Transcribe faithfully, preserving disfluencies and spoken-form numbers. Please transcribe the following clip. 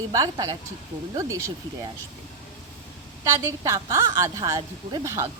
এবার তারা ঠিক করলো দেশে ফিরে আসবে। তাদের টাকা আধা আধি করে ভাগ।